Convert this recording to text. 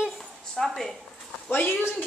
Stop it. Why are you using